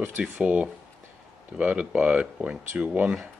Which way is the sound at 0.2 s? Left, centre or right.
Right.